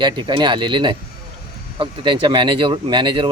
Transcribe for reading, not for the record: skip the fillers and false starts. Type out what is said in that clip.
या ठिकाणी आलेले नाही. फक्त त्यांच्या मॅनेजर.